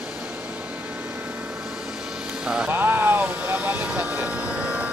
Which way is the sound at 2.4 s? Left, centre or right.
Centre.